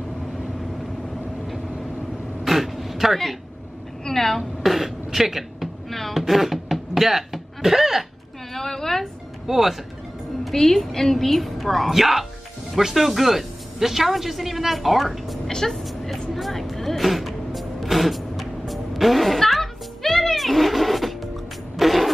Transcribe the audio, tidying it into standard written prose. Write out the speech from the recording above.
Turkey. No. Chicken. No. Death. You know what it was? What was it? Beef and beef broth. Yuck! We're still good. This challenge isn't even that hard. It's just, it's not good. Stop spitting!